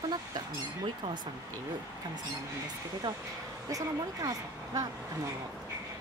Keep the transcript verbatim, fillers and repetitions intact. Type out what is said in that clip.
くなったあの森川さんっていう神様なんですけれど、でその森川さんはあの。